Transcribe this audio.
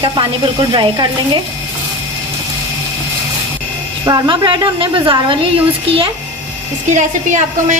का पानी बिल्कुल ड्राई कर लेंगे। शवारमा ब्रेड हमने बाज़ार वाली यूज़ की है। इसकी रेसिपी आपको मैं